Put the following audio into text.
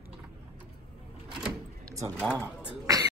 It's unlocked.